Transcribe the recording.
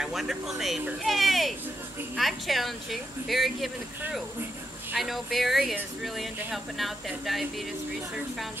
Wonderful neighbor. Yay! I'm challenging Barry Gibb and the crew. I know Barry is really into helping out that Diabetes Research Foundation.